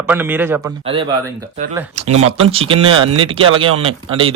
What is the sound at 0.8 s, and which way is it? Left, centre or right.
Speech, centre.